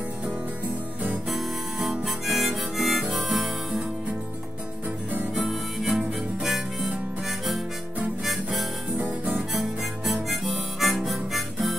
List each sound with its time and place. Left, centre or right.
1.3 s harmonica: centre
5.3 s harmonica: centre
5.9 s music: centre
7.2 s harmonica: centre
8.9 s music: right
9.5 s harmonica: centre